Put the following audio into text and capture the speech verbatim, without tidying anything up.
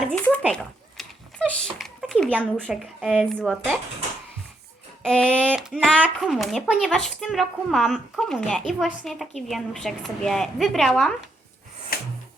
Bardziej złotego. Coś, taki wianuszek e, złoty. E, na komunię, ponieważ w tym roku mam komunię i właśnie taki wianuszek sobie wybrałam.